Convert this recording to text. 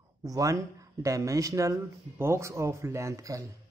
One dimensional box of length L.